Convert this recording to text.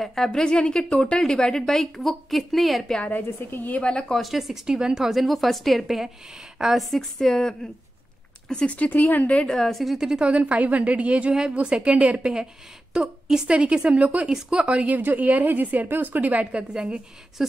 Average यानी कि total divided by वो कितने ईयर पे आ रहा है। जैसे कि ये वाला कॉस्ट है 61,000, वो फर्स्ट ईयर पे है, 63,500 ये जो है वो सेकेंड ईयर पे है। तो इस तरीके से हम लोग को इसको और ये जो ईयर है जिस ईयर पे उसको डिवाइड करते जाएंगे। सो।